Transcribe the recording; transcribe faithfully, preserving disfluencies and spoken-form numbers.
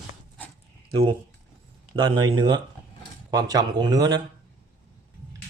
ดู ด้านในเนื้อ ความฉ่ำของเนื้อนะ